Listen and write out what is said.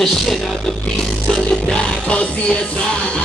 The shit out the beat till it die, call CSI.